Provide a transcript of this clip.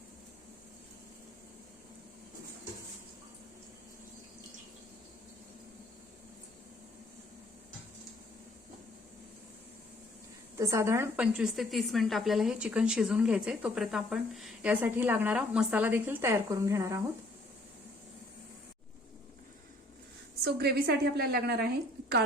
तर साधारण 25 ते 30 मिनिट आपल्याला हे चिकन शिजवून घ्यायचंय. तोपर्यंत आपण यासाठी लागणारा मसाला देखील तयार करून घेणार आहोत. सो ग्रेव्हीसाठी आपल्याला लागणार आहे काळं